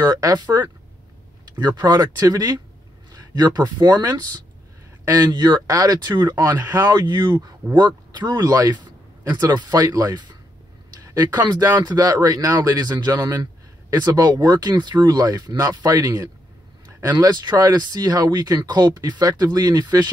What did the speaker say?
Your effort, your productivity, your performance, and your attitude on how you work through life instead of fight life. It comes down to that right now, ladies and gentlemen. It's about working through life, not fighting it. And let's try to see how we can cope effectively and efficiently.